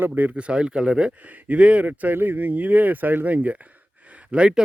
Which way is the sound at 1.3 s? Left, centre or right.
Right.